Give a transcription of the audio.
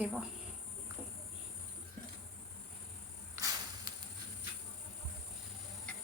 দেব।